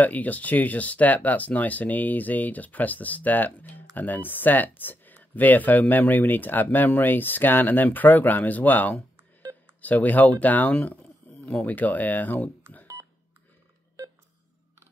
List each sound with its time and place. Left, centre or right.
0.0 s speech: left